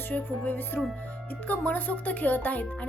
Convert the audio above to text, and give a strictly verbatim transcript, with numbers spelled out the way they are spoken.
फुगवे विसरून इतकं मनसोक्त खेळत आहेत आणि.